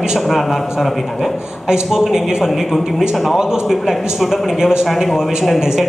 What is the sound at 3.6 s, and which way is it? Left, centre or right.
A man's voice, centre.